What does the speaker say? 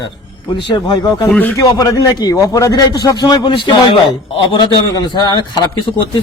পুলিশের ভয় পাও কেন? তুমি কি অপরাধী নাকি? অপরাধীরাই তো সবসময় পুলিশকে ভয় পায়। অপরাধী হবে কেন স্যার? আমি খারাপ কিছু করতে।